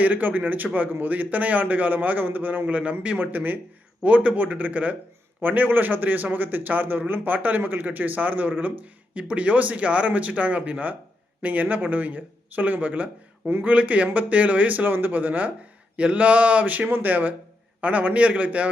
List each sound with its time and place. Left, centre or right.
0.0 s a man's voice: right
4.0 s a man's voice: right
16.0 s a man's voice: right